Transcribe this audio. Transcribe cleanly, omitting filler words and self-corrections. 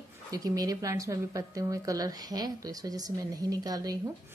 क्योंकि मेरे प्लांट्स में अभी पत्ते में कलर है तो इस वजह से मैं नहीं निकाल रही हूँ।